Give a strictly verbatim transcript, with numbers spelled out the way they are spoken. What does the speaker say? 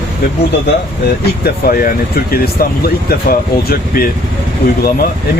Ve burada da e, ilk defa, yani Türkiye'de, İstanbul'da ilk defa olacak bir uygulama. Emin